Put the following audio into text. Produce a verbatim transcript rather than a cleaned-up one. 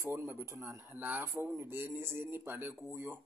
Fowuni mabethunana, laa fowuni le nibhale kuyo.